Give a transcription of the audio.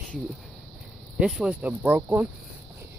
Shoot. This was the broke one.